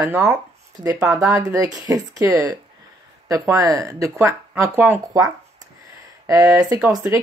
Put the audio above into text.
Non, tout dépendant de en quoi on croit. C'est considéré.